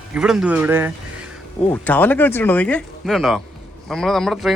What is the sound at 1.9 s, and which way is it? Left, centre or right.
Speech, centre.